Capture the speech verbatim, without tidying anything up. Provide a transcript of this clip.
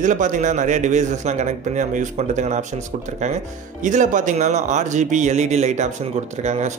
இதில் பார்த்தீங்கன்னா நிறைய டிவைசஸ்லாம் கனெக்ட் பண்ணி நம்ம யூஸ் பண்ணுறதுக்கான ஆப்ஷன்ஸ் கொடுத்துருக்காங்க. இதில் பார்த்தீங்கன்னாலும் RGB LED light option கொடுத்துருக்காங்க.